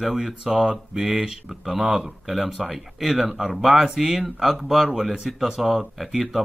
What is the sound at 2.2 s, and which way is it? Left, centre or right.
Speech, centre.